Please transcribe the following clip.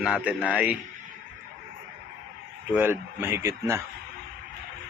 Natin ay 12 mahigit na.